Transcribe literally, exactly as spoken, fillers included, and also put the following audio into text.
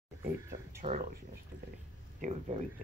I ate some turtles yesterday. They were very